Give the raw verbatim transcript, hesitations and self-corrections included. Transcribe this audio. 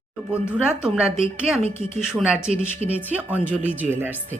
তো বন্ধুরা, তোমরা দেখলে আমি কি কি সোনার জিনিস কিনেছি অঞ্জলি জুয়েলার্স থেকে।